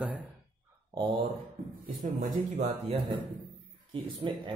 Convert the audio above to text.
है। और इसमें मजे की बात यह है कि इसमें।